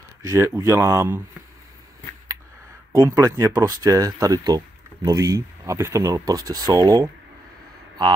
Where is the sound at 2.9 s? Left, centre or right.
Right.